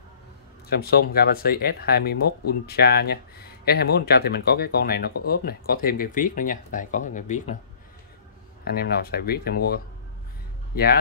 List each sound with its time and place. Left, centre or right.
0.7 s speech: left
8.6 s speech: left